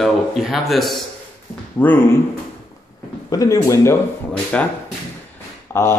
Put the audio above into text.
So you have this room with a new window, I like that.